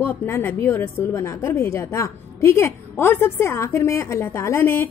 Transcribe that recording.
अपना नबी और रसूल बनाकर भेजा था। ठीक है, और सबसे आखिर में अल्लाह ताला ने।